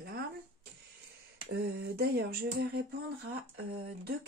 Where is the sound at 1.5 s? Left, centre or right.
Right.